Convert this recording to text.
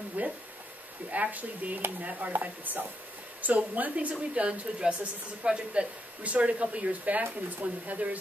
With, you're actually dating that artifact itself. So one of the things that we've done to address this, this is a project that we started a couple years back, and it's one that Heather is